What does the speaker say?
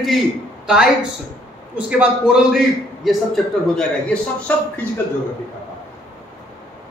Tides, उसके बाद coral reef, ये सब चैप्टर हो जाएगा। ये सब फिजिकल ज्योग्राफी का पार्ट है।